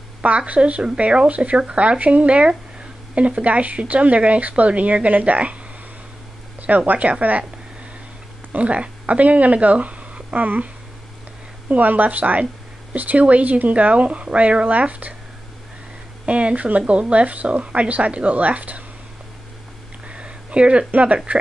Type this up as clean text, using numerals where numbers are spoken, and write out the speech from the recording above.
Boxes or barrels, if you're crouching there, and if a guy shoots them, they're going to explode and you're going to die. So watch out for that. Okay, I think I'm going to go, I'm going left side. There's two ways you can go, right or left, and from the gold left, so I decided to go left. Here's another trick.